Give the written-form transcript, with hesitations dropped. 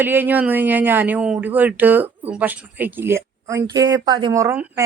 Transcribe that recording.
ജോലി കഴിഞ്ഞ് വന്നു കഴിഞ്ഞാൽ ഞാൻ ഓടി പോയിട്ട് ഭക്ഷണം കഴിക്കില്ല. എനിക്ക് പതിമുറം.